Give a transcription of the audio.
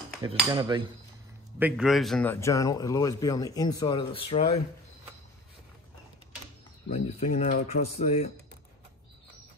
If there's going to be big grooves in the journal, it'll always be on the inside of the throw. Run your fingernail across there.